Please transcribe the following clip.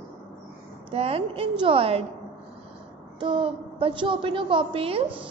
Then enjoyed. तो बच्चों, open your copies.